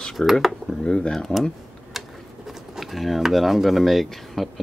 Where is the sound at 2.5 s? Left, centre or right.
Centre.